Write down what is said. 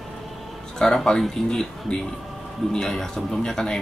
Sekarang paling tinggi di dunia ya. Sebelumnya kan.